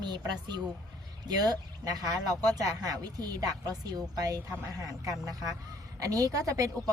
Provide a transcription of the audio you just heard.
มีปลาซิวเยอะนะคะ เราก็จะหาวิธีดักปลาซิวไปทำอาหารกันนะคะ อันนี้ก็จะเป็นอุป